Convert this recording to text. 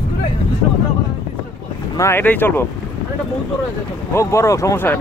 না, এটাই চলবো, হোক বড় হোক সমস্যা।